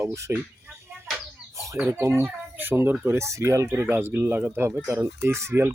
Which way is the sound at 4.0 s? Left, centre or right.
Right.